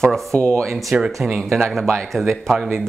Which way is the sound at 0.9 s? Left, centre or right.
Right.